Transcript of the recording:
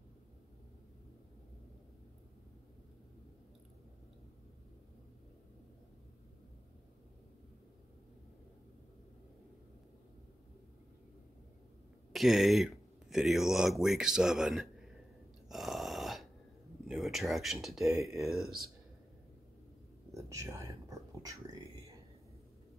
Okay, video log week 7. New attraction today is the giant purple tree.